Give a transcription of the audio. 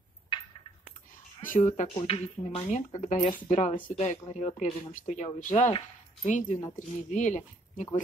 Еще вот такой удивительный момент, когда я собиралась сюда и говорила преданным, что я уезжаю в Индию на 3 недели. Мне говорят,